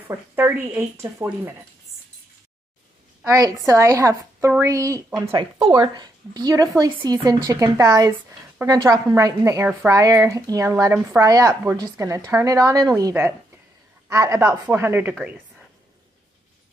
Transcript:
For 38 to 40 minutes. All right, so I have four beautifully seasoned chicken thighs. We're going to drop them right in the air fryer and let them fry up. We're just going to turn it on and leave it at about 400 degrees.